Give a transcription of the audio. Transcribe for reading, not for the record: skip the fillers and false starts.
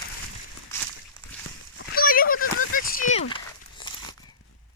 Хто його тут затащив?